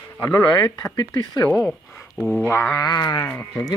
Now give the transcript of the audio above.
알롤의 달빛도 있어요. 우와, 여기.